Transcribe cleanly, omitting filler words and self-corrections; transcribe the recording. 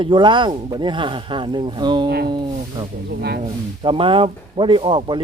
อยู่ล่างบัดนี้551 โอ้ครับผม ก็มาบ่ได้ออกป